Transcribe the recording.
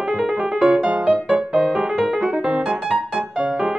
(no speech)